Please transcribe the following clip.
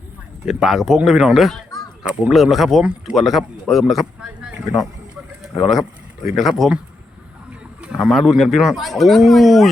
เป็นปลากระพงเด้อพี่น้องเด้อครับผมเริ่มแล้วครับผมจวดแล้วครับเริ่มแล้วครับพี่น้อง เอาแล้วครับอีกนะครับผม มาลุ้นกันพี่น้องโอ้ย